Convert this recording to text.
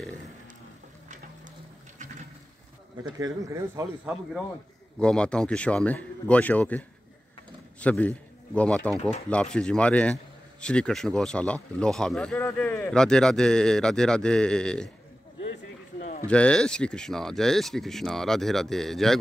गौ माताओं की सेवा में गौ सेवक सभी गौ माताओं को लापसी जिमा रहे हैं श्री कृष्ण गौशाला लोहा में। राधे राधे राधे राधे, जय श्री कृष्णा, जय श्री कृष्णा, राधे राधे, जय।